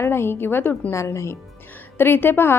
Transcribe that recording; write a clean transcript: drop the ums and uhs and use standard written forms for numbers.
नाही किंवा तुटणार नाही. तर इथे पहा.